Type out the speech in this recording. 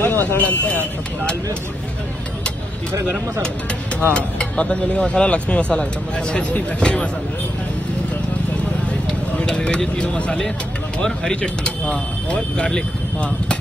मसाला डालते हैं। लाल मिर्च, तीसरा गरम मसाला। हाँ, पतंजलि का मसाला, लक्ष्मी मसाला, गरम मसाला। अच्छा जी, लक्ष्मी मसाला। ये डालेगा जी तीनों मसाले और हरी चटनी। हाँ। और गार्लिक। हाँ।